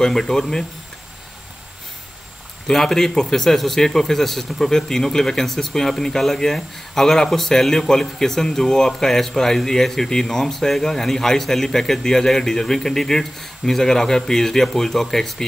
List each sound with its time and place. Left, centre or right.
0.0 s a man's voice: centre
2.7 s a man's voice: centre